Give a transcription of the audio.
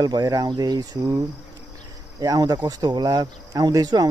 भएर आउँदैछु। ए आउँदा कस्तो होला, आउँदैछु।